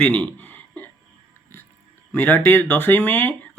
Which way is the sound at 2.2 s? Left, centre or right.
Left.